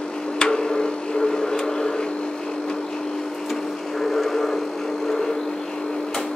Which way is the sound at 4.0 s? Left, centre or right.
Centre.